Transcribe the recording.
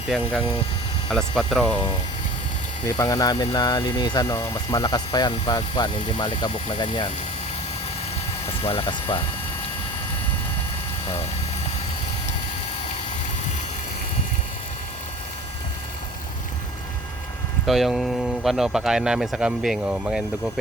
Hanggang alas 4. Oh. Hindi pa nga namin nalinisan, oh. Mas malakas pa yan pag kwan, hindi malikabok na ganyan. Mas malakas pa. Oh. Ito yung ano, pakain namin sa kambing, oh, mga indigo.